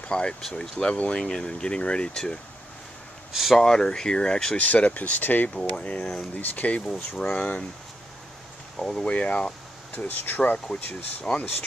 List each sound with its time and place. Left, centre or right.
0.0 s speech: centre
1.2 s speech: centre
3.3 s speech: centre
3.6 s speech: centre
4.6 s speech: left
5.5 s speech: centre
6.4 s speech: left
6.9 s speech: centre
8.7 s speech: centre
9.9 s speech: left
11.3 s speech: centre